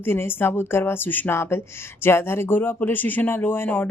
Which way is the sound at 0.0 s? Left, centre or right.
Left.